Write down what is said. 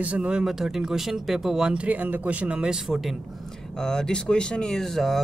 This is a November 13 question, paper 13, and the question number is 14. This question is